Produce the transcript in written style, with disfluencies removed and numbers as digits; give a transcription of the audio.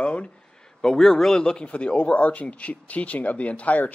Own, but we're really looking for the overarching teaching of the entire